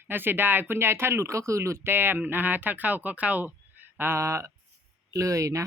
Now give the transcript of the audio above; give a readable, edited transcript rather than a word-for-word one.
น่าเสียดายคุณยายถ้าหลุดก็คือหลุดแต้มนะคะ ถ้าเข้าก็เข้า เลยนะ